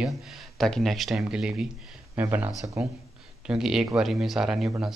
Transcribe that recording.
ताकि next time के लिए भी मैं बना सकूं, क्योंकि एक बारी में सारा नहीं बना।